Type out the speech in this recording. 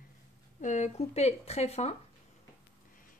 Coupé très fin.